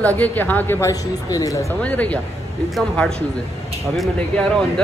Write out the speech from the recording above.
लगे कि हाँ कि भाई शूज़ पहने ला, समझ रहे क्या, एकदम हार्ड शूज़ है। अभी मैं लेके आ रहा हूँ अंदर।